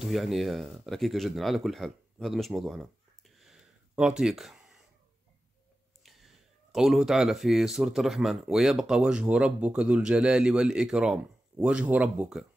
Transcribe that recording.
يعني ركيكة جدا. على كل حال هذا مش موضوعنا. أعطيك قوله تعالى في سورة الرحمن: ويبقى وجه ربك ذو الجلال والإكرام. وجه ربك.